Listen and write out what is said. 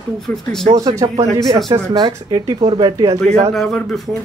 256 256 GB XS Max, 84 battery health के साथ। Never before.